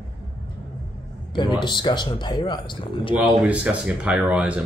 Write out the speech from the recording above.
Going to be discussing a pay rise. Well, we're discussing a pay rise and